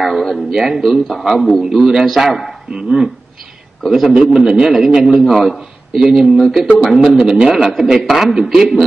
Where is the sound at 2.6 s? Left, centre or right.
Centre.